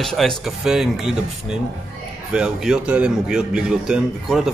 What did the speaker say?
יש אייס קפה עם גלידה בפנים, והעוגיות האלה הן עוגיות בלי גלוטן, וכל הדבר.